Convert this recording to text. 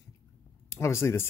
Obviously, the